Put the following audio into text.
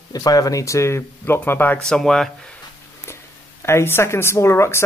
if I ever need to lock my bag somewhere. A second smaller rucksack.